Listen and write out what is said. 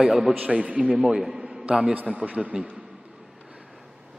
Albo trzej w imię moje, tam jestem pośród nich.